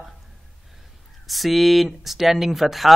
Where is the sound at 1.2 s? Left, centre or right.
Centre.